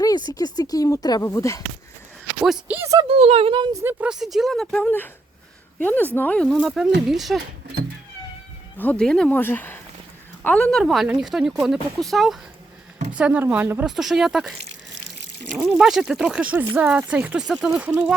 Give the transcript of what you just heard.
Скільки йому треба буде. Ось і забула, і вона з ним просиділа, напевне, я не знаю, ну, напевне, більше години може. Але нормально, ніхто нікого не покусав. Все нормально. Просто що я так, ну, бачите, трохи щось за цей, хтось зателефонував.